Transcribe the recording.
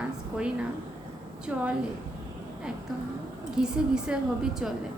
Dance করি না, চলে একদম ঘিসে ঘিসে হবি চলে।